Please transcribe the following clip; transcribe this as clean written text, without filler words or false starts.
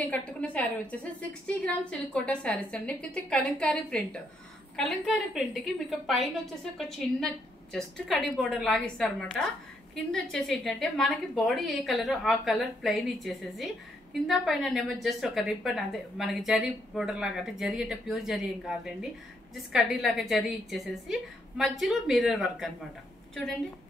నేను కట్టుకున్న శారీ వచ్చేసి 60 gram silk quota saris అండి, విత్ కలంకారీ ప్రింట్. కలంకారీ ప్రింట్కి మీకు పైన వచ్చేసి ఒక చిన్న జస్ట్ కడి బోర్డర్ లాగా ఇస్తారనమాట. కింద వచ్చేసి ఏంటంటే మనకి బాడీ ఏ కలర్ ఆ కలర్ ప్లెయిన్ ఇచ్చేసేసి కింద పైన నేమో జస్ట్ ఒక రిబ్బన్, అదే మనకి జరీ బోర్డర్ లాగా, అంటే జరీ అంటే ప్యూర్ జరీ ఏం కాదండి, జస్ట్ కడ్డీ లాగా జరీ ఇచ్చేసేసి మధ్యలో మిర్రర్ వర్క్ అనమాట. చూడండి.